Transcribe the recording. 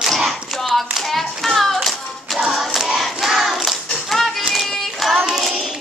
Cat. Dog, cat, mouse. Dog, cat, mouse. Froggy. Froggy.